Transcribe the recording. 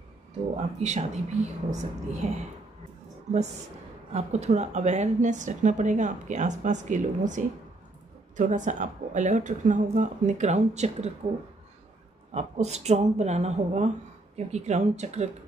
तो आपकी शादी भी हो सकती है। बस आपको थोड़ा अवेयरनेस रखना पड़ेगा आपके आसपास के लोगों से, थोड़ा सा आपको अलर्ट रखना होगा, अपने क्राउन चक्र को आपको स्ट्रॉन्ग बनाना होगा, क्योंकि क्राउन चक्र।